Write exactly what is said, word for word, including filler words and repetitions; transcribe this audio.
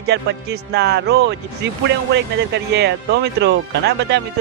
હજાર પચીસના રોજ સીપુ ડેમ ઉપર એક નજર કરીએ તો મિત્રો, ઘણા બધા મિત્રો.